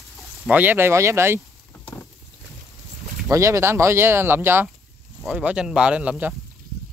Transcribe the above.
Bỏ dép đi, bỏ dép đi. Bỏ dép đi Tám, bỏ dép anh lụm cho. Bỏ trên bờ lên lụm cho.